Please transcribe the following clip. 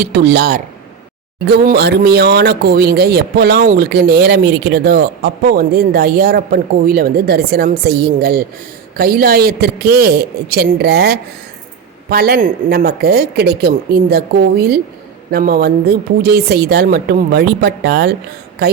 உள்ளார். மிகவும் அருமையான கோவிலுங்க. எப்போல்லாம் உங்களுக்கு நேரம் இருக்கிறதோ அப்போ வந்து இந்த ஐயாரப்பன் கோவிலை வந்து தரிசனம் செய்யுங்கள். கைலாயத்திற்கே சென்ற பலன் நமக்கு கிடைக்கும். இந்த கோவில் நம்ம வந்து பூஜை செய்தால் மற்றும் வழிபட்டால்.